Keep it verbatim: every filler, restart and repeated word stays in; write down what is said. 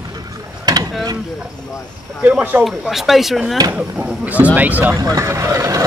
Um, Get on my shoulder. Got a spacer in there. It's a spacer.